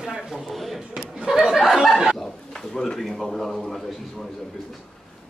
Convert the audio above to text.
Club, as well as being involved with other organisations and running his own business.